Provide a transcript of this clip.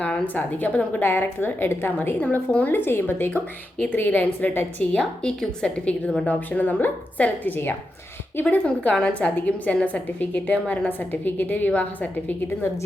കാണാൻ സാധിക്കും. അപ്പോൾ നമുക്ക് ഡയറക്റ്റ് എടുത്താൽ മതി. നമ്മൾ ഫോണിൽ ചെയ്യുമ്പോഴത്തേക്കും ഈ 3 ലൈൻസിൽ ടച്ച് ചെയ്യുക. ഈ ക്വിക്ക് സർട്ടിഫിക്കറ്റ് എന്ന് പറഞ്ഞ ഓപ്ഷൻ നമ്മൾ സെലക്ട് ചെയ്യാം. ഇവിടെ നമുക്ക് കാണാൻ സാധിക്കും ജനന സർട്ടിഫിക്കറ്റ്, മരണ സർട്ടിഫിക്കറ്റ്, വിവാഹ സർട്ടിഫിക്കറ്റ്,